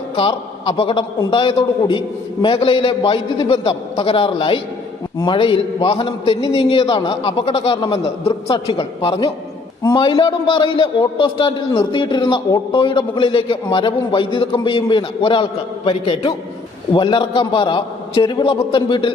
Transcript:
Car. അപകടം ഉണ്ടായതോടുകൂടി മേഖലയിലെ വൈദ്യുതി ബന്ധം തകരാറിലായി. മഴയിൽ വാഹനം തെന്നി നീങ്ങിയതാണ് അപകട കാരണമെന്ന് ദൃക്സാക്ഷികൾ പറഞ്ഞു. മയിലാടുംപാറയിലെ ഓട്ടോ സ്റ്റാൻഡിൽ നിർത്തിയിട്ടിരുന്ന ഓട്ടോയുടെ മുകളിലേക്ക് മരവും വൈദ്യുത കമ്പിയും വീണ് ഒരാൾക്ക് പരിക്കേറ്റു. വല്ലറക്കാംപാറ ചെരുവിള പുത്തൻ വീട്ടിൽ